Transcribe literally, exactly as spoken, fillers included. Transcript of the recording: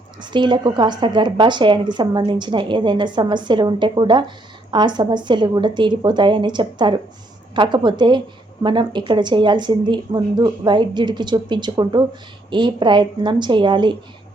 స్త్రీలకు కాస్త గర్భాశయానికి సంబంధించిన ఏదైనా సమస్యలు ఉంటే కూడా ఆ సమస్యలు కూడా తీరిపోతాయని చెప్తారు. కాకపోతే మనం ఇక్కడ చేయాల్సింది ముందు వైద్యుడికి చూపించుకుంటూ ఈ ప్రయత్నం చేయాలి.